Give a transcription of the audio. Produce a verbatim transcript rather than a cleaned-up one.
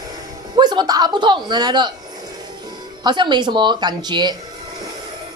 为什么打不痛？奶奶的，好像没什么感觉。